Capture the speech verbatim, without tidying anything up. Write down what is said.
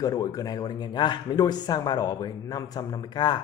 Cửa đổi cửa này luôn anh em nhá. Mình đổi sang ba đỏ với năm trăm năm mươi k.